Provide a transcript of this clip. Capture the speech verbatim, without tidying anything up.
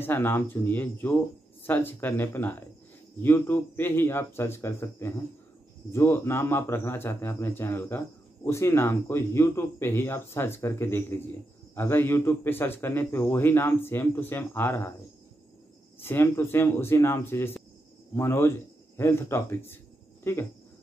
ऐसा नाम चुनिए जो सर्च करने पर ना आए। यूट्यूब पे ही आप सर्च कर सकते हैं। जो नाम आप रखना चाहते हैं अपने चैनल का, उसी नाम को यूट्यूब पे ही आप सर्च करके देख लीजिए। अगर यूट्यूब पे सर्च करने पे वही नाम same to same आ रहा है, same to same उसी नाम से, जैसे मनोज हेल्थ टॉपिक्स, ठीक है।